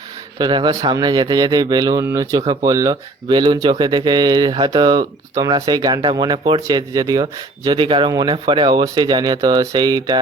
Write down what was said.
তো দেখো সামনে যেতে যেতেই বেলুন চোখে পড়লো। বেলুন চোখে দেখে হয়তো তোমরা সেই গানটা মনে পড়ছে, যদি কারো মনে পড়ে অবশ্যই জানিও। তো সেইটা।